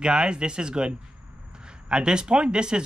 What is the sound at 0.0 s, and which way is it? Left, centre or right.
Speech, right.